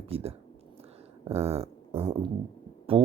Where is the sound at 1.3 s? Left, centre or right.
Right.